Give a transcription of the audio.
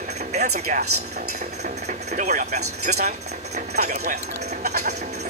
And some gas. Don't worry, Aquabats. This time, I got a plan.